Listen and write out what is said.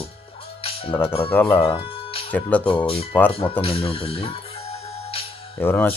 ఇలా రకరకాల చెట్లతో ఈ పార్క్ మొత్తం నిండి ఉంటుంది. ఎవరైనా.